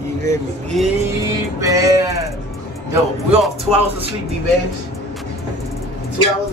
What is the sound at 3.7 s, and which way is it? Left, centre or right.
Speech, centre.